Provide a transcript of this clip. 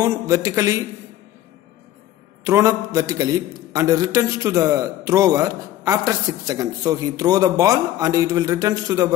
Thrown up vertically and returns to the thrower after 6 seconds. So he throw the ball and it will returns to the